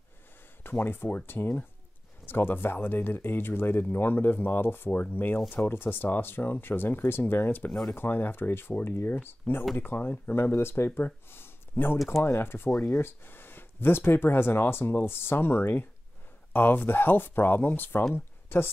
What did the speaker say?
2014. It's called a Validated Age-Related Normative Model for Male Total Testosterone. Shows increasing variance, but no decline after age 40 years. No decline. Remember this paper? No decline after 40 years. This paper has an awesome little summary of the health problems from